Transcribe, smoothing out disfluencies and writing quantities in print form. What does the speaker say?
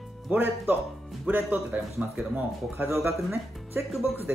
Bullet、bullet って言ったりもしますけども、こう箇条書きのね、チェックボックスで。